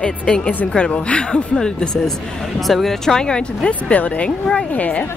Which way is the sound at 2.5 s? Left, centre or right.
Centre.